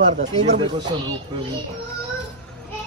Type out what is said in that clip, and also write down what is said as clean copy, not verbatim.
एक बार देखो सनरूफ पे भी।